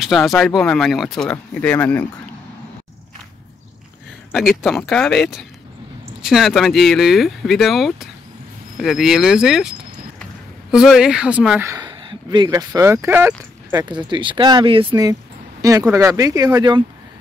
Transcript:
Most az ágyból, mert már 8 óra, ideje mennünk. Megittam a kávét, csináltam egy élő videót, vagy egy élőzést. Az Zoli az már végre fölkelt, elkezdett ő is kávézni. Ilyenkor legalább békén hagyom.